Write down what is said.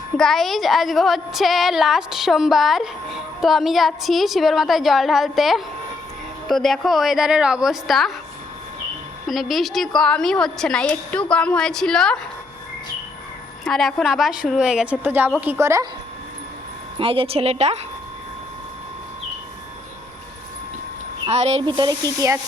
Guys, আজকে হচ্ছে last সোমবার, তো আমি যাচ্ছি শিবের মাথায় জল ঢালতে। তো দেখো ওয়েদারের অবস্থা, মানে বৃষ্টি কমই হচ্ছে না, একটু কম হয়েছিল আর এখন আবার শুরু হয়ে গেছে। তো যাব কি করে? এই যে ছেলেটা, আর এর ভিতরে কি কি আছে।